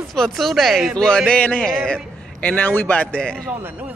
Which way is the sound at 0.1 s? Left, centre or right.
Centre.